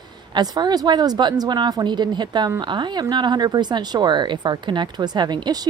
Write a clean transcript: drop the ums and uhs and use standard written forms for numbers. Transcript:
As far as why those buttons went off when he didn't hit them, I am not 100% sure if our Konnect was having issues.